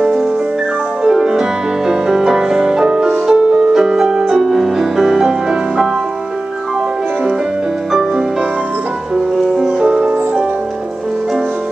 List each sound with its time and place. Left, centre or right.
1.0 s music: centre
9.6 s music: centre